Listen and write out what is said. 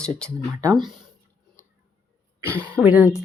వచ్చిందనమాట. వీడియో.